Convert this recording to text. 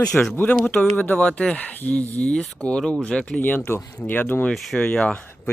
Ну що ж, будемо готові видавати її скоро вже клієнту. Я думаю, що я.